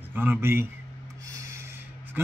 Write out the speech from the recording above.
It's gonna be.